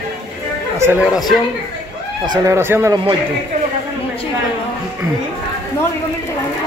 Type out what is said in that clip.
La celebración de los muertos. No, digo.